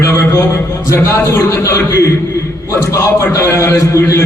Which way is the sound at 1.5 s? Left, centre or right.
Left.